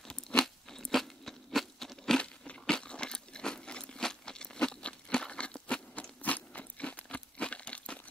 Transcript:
(no speech)